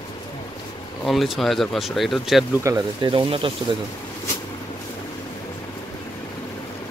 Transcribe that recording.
Only 6500 টাকা। এটা Z blue কালারের। এটা অন্য টসটা দেখো।